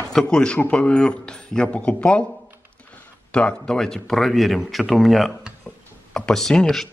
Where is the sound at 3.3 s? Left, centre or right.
Centre.